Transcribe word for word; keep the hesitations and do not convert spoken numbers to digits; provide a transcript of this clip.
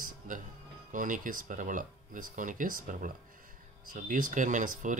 The conic is parabola. This conic is parabola. So b square minus four.